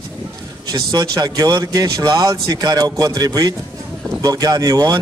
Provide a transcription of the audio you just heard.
Și Socia Gheorghe și la alții care au contribuit, Bogdan Ion.